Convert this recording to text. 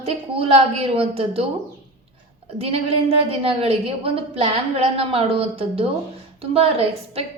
ಮತ್ತು ಕೂಲಾಗಿರುವಂಥದ್ದು, ದಿನಗಳಿಂದ ದಿನಗಳಿಗೆ ಒಂದು ಪ್ಲ್ಯಾನ್ಗಳನ್ನು ಮಾಡುವಂಥದ್ದು, ತುಂಬ ರೆಸ್ಪೆಕ್ಟ್.